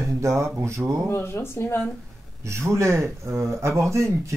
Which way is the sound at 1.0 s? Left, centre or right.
Left.